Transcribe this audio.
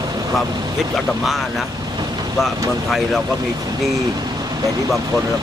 ความคิดอาตมานะ ว่าเมืองไทยเราก็มีของดี แต่ที่บางคนเรา